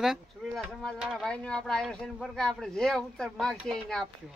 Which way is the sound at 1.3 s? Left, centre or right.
Centre.